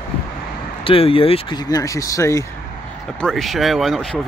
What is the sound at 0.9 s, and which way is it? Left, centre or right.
Speech, left.